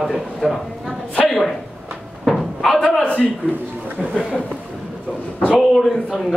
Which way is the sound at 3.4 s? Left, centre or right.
Left.